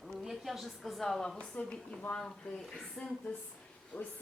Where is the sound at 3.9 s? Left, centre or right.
Left.